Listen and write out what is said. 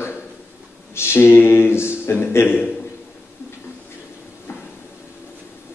She's an idiot.